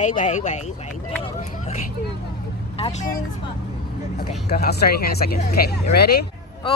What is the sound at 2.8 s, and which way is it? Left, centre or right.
Speech, left.